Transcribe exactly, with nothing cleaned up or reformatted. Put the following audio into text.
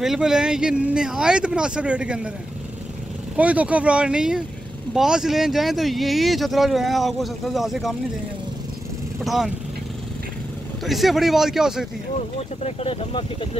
Available हैं, ये नहायत मुनासिब रेट के अंदर है, कोई धोखा फ्रॉड नहीं है। बाहर से लेने जाएँ तो यही छतरा जो है आपको सत्तर हज़ार से कम नहीं देंगे वो पठान। तो इससे बड़ी बात क्या हो सकती है? वो, वो छतरे खड़े धम्मा के।